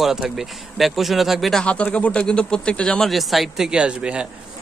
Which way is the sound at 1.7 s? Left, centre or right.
Left.